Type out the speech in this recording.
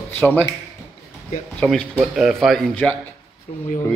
Tommy. Yep. Tommy's fighting Jack. From